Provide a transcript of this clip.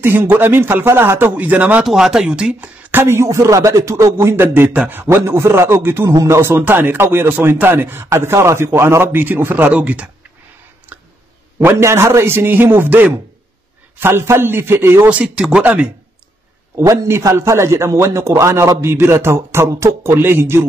Hin godhamin falfala haa ta'u, ija namaatu haa ta'uuti, kamiyyuu ofirraa badhettuu dhogguu hin dandeetta. Wanni ofirraa dhoggituun humna osoo hin taane, qawween osoo hin taane, adkaaraa fi qur'aana rabbiitiin ofirraa dhoggita. Wanni an har'a isinii himuuf deemu, falfalli fedhe yoo sitti godhame, wanni falfala jedhamu, wanni qur'aana rabbii bira taru tokkollee hin jiru.